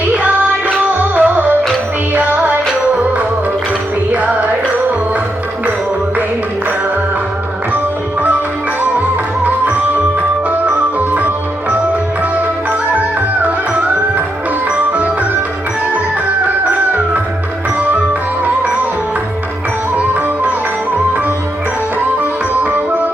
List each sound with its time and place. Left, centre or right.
1.1 s music: right
4.1 s music: right
9.0 s music: right
22.2 s music: right